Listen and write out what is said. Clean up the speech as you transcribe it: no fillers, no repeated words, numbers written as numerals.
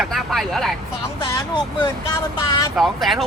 จากหน้าป้ายเหลืออะไร 269,000 บาท 2